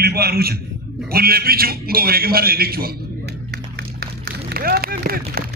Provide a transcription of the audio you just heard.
Olimbo Arusha kole bichu ngowek mbarenikwak.